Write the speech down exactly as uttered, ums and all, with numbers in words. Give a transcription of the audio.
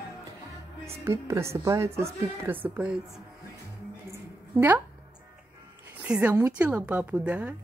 Спит, просыпается, спит, просыпается. Да? Ты замучила папу, да?